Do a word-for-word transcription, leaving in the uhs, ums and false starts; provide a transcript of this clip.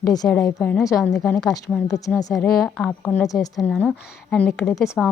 Decide అయిపోయాను. So అందుకని కష్టం అనిపించినా సరే ఆపకుండా చేస్తున్నాను. అండ్ ఇక్కడైతే స్వామి.